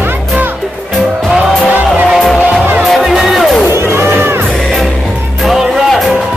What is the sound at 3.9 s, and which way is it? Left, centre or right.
Music, right.